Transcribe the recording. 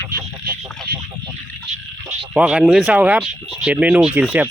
พ้อกันมื้อเช้าครับ เฮ็ดเมนูกินแซ่บ